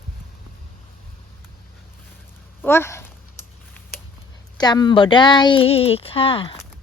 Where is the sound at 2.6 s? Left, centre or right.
Centre.